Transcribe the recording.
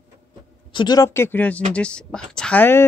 부드럽게 그려진 듯 막 잘.